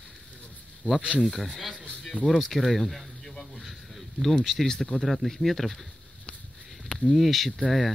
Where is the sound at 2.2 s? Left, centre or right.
Centre.